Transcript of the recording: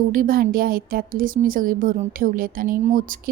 एवढी भांडी आहेत त्यातलीच मी सगळी भरून ठेवली आहेत आणि मोजकी.